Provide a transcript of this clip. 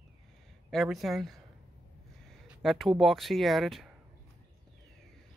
Everything. That toolbox he added.